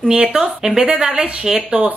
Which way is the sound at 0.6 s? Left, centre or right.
Centre.